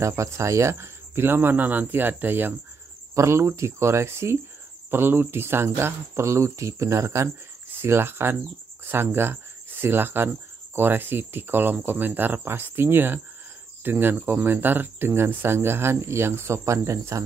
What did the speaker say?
Pendapat saya. Bila mana nanti ada yang perlu dikoreksi, perlu disanggah, perlu dibenarkan, silahkan sanggah, silahkan koreksi di kolom komentar, pastinya dengan komentar, dengan sanggahan yang sopan dan santun.